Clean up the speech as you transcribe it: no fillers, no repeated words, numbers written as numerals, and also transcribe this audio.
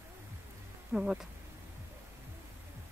Вот.